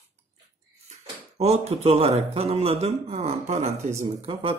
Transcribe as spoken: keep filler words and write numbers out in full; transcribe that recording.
Output olarak tanımladım. Hemen parantezimi kapat.